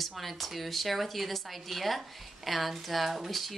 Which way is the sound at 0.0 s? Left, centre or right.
Centre.